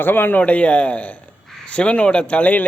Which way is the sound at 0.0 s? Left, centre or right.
Left.